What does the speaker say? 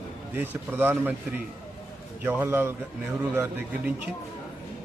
దేశ ప్రధానమంత్రి జవహర్లాల్ నెహ్రూ గారి దగ్గర నుంచి.